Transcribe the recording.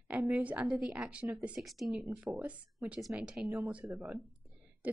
and moves under the action of the 60 Newton force, which is maintained normal to the rod.